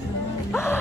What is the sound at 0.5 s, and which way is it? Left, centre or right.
Music, centre.